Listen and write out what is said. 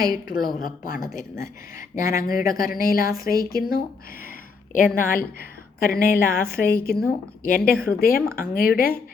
ആയിട്ടുള്ള ഉറപ്പാണ് തരുന്നത്. ഞാൻ അങ്ങയുടെ കരുണയിൽ ആശ്രയിക്കുന്നു, എന്നാൽ കരുണയിൽ ആശ്രയിക്കുന്നു, എന്റെ ഹൃദയം അങ്ങയുടെ.